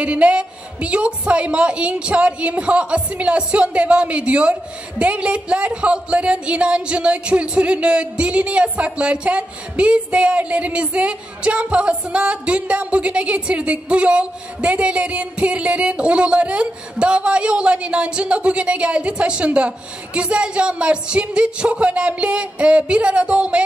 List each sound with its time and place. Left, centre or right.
0.0 s a woman's voice: centre